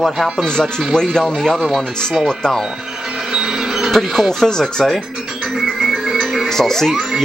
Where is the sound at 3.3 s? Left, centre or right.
Centre.